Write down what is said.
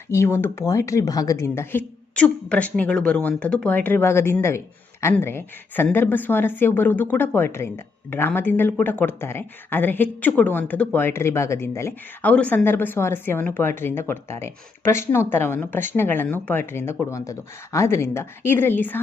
ಈ ಒಂದು ಪೊಯೆಟ್ರಿ ಭಾಗದಿಂದ ಹೆಚ್ಚು ಪ್ರಶ್ನೆಗಳು ಬರುವಂಥದ್ದು ಪೊಯೆಟ್ರಿ ಭಾಗದಿಂದವೇ. ಅಂದರೆ ಸಂದರ್ಭ ಸ್ವಾರಸ್ಯವು ಬರುವುದು ಕೂಡ ಪೊಯೆಟ್ರಿಯಿಂದ, ಡ್ರಾಮಾದಿಂದಲೂ ಕೂಡ ಕೊಡ್ತಾರೆ, ಆದರೆ ಹೆಚ್ಚು ಕೊಡುವಂಥದ್ದು ಪೊಯೆಟ್ರಿ ಭಾಗದಿಂದಲೇ. ಅವರು ಸಂದರ್ಭ ಸ್ವಾರಸ್ಯವನ್ನು ಪೊಯೆಟ್ರಿಯಿಂದ ಕೊಡ್ತಾರೆ, ಪ್ರಶ್ನೋತ್ತರವನ್ನು, ಪ್ರಶ್ನೆಗಳನ್ನು ಪೊಯೆಟ್ರಿಯಿಂದ ಕೊಡುವಂಥದ್ದು. ಆದ್ದರಿಂದ ಇದರಲ್ಲಿ.